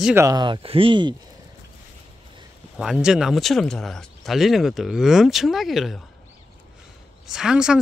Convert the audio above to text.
가지가 거의 완전 나무처럼 자라요. 달리는 것도 엄청나게 길어요. 상상.